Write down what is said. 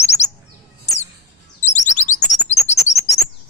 (no speech)